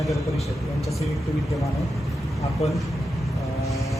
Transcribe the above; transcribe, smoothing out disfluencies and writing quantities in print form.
नगर परिषद यांच्या संयुक्त विद्यमाने आपण.